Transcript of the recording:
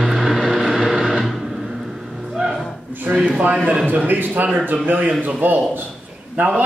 I'm sure you find that it's at least hundreds of millions of volts. Now,